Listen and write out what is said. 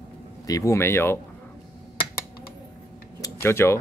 底部没有，99。